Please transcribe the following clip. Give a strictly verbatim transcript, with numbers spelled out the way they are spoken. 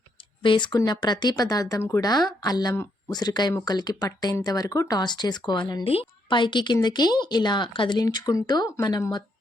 వేసుకున్న ప్రతి పదార్థం కూడా అల్లం ఉసిరికాయ ముక్కలకి పట్టేంత వరకు టాస్ చేసుకోవాలండి. పైకి కిందకి ఇలా కదిలించుకుంటూ మనం మొత్తం.